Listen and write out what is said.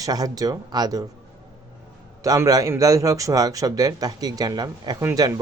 সাহায্য, আদর। তো আমরা ইমদাদুল হক সোহাগ শব্দের তাহকিক জানলাম। এখন জানব।